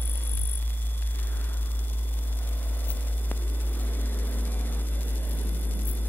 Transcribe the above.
(no speech)